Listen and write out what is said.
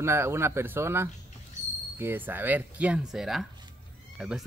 Una persona que saber quién será. Tal vez.